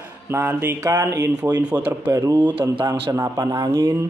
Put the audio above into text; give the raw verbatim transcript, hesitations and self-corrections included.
Nantikan info-info terbaru tentang senapan angin.